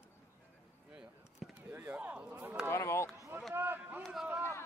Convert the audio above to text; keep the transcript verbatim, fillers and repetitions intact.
Ja, ja. Ja, ja. Carnaval.